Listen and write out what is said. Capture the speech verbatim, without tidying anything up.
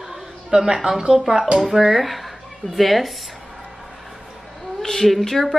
But my uncle brought over this gingerbread.